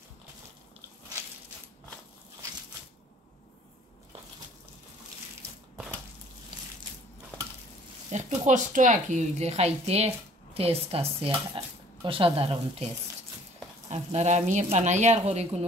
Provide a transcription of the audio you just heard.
একটু কষ্ট আর কি অইলে খাইতে টেস্ট আছে, অসাধারণ টেস্ট। আপনারা আমি বানাইয়ার করি কুনু।